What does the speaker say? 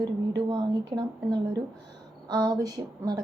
ഒരു വീട് വാങ്ങിക്കണം എന്നുള്ളൊരു ആവശ്യം.